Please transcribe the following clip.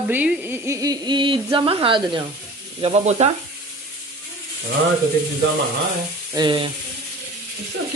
Abrir e desamarrar, Daniel. Já vai botar? Ah, então tem que desamarrar, é? É. Isso aqui.